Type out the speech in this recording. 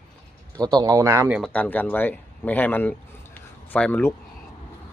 ก็ต้องเอาน้ำเนี่ยมากันไว้ ไม่ให้มัน ไฟมันลุก